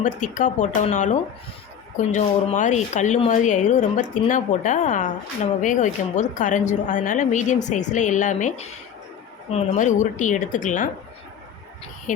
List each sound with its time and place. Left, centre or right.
0.0 s speech: left
12.1 s speech: left